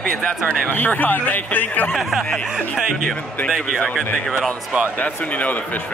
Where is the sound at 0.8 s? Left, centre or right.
Left.